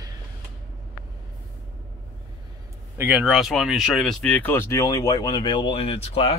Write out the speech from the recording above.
Again, Ross wanted me to show you this vehicle. It's the only white one available in its class.